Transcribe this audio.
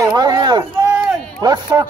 Right here. Let's circle.